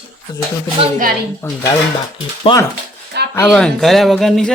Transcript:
હજુ તો પેલી ભંગારી. ભંગારવાનું બાકી, પણ આ ભંગાર્યા વગરની છે.